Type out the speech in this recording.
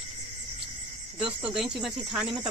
दोस्तों गैंची मछली खाने में तो।